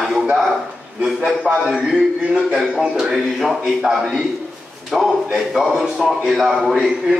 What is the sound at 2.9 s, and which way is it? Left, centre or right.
A man's voice, centre.